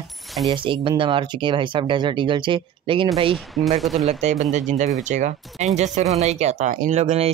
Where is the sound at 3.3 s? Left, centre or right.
Centre.